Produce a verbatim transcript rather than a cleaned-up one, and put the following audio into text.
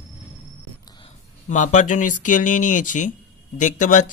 মাপার জন্য স্কেল নিয়ে নিয়েছি। দেখতে পাচ্ছি।